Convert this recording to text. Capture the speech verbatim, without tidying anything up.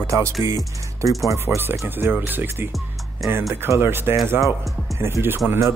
Top speed, three point four seconds, zero to sixty. And the color stands out. And if you just want another